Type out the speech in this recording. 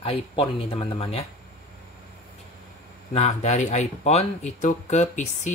iPhone ini teman-teman ya. Nah, dari iPhone itu ke PC.